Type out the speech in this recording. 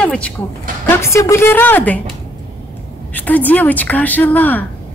Девочку, как все были рады, что девочка ожила.